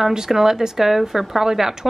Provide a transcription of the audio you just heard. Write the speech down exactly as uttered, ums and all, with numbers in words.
I'm just gonna let this go for probably about twenty.